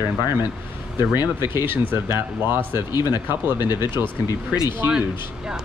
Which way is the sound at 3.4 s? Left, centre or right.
Right.